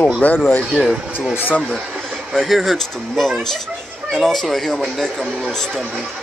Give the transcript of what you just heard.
Little red right here. It's a little sunburn. Right here hurts the most. And also right here on my neck, I'm a little stubborn.